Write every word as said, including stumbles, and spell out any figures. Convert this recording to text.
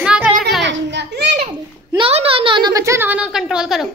ना no no no no बच्चा, no no, control करो।